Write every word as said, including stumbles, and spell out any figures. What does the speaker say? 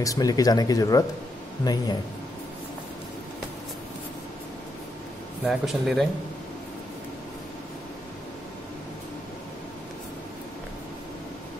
इसमें लेके जाने की ज़रूरत नहीं है। नया क्वेश्चन ले रहे हैं।